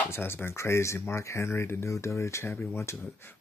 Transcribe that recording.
This has been crazy. Mark Henry, the new WWE champion, went to